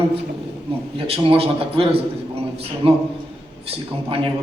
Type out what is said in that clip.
Ну, якщо можна так виразитись, бо ми все одно всі компанії.